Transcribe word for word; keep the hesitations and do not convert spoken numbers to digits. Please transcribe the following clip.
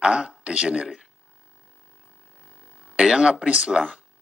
A dégénéré. Ayant appris cela,